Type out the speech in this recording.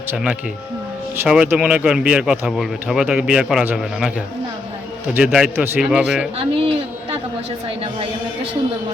চান নাকি? সবাই তো মনে করেন বিয়ের কথা বলবে, সবাই তাকে বিয়ে করা যাবে না নাকি? না ভাই। তো যে দায়িত্বশীল ভাবে। আমি টাকা পয়সা চাই না ভাই, আমি একটা সুন্দর।